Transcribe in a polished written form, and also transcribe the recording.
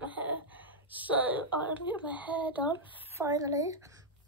My hair. So I'm getting my hair done finally.